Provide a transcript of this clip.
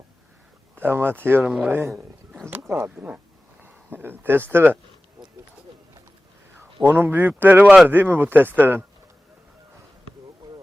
Tam atıyorum buraya. Kızıl kanat değil mi? Testere. Onun büyükleri var değil mi bu testerenin?